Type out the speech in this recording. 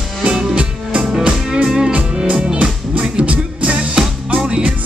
When you're too pent up on the inside.